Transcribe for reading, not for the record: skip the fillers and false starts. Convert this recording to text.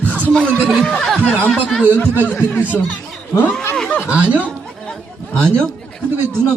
다 처먹는데 왜 그걸 안 바꾸고 연태까지 듣고 있어? 어? 아니요? 아니요? 근데 왜 누나?